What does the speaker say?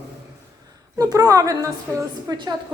Ну правильно, спочатку.